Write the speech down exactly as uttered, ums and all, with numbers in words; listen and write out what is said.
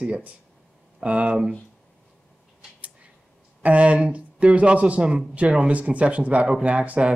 See it. Um, and there was also some general misconceptions about open access.